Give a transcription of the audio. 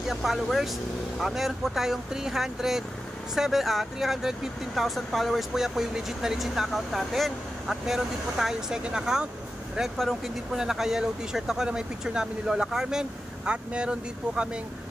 Followers. Meron po tayong 315,000 followers po. Yan po yung legit na legit na account natin. At meron din po tayong second account, Red Parunquin din po na naka-yellow t-shirt ako na may picture namin ni Lola Carmen. At meron din po kaming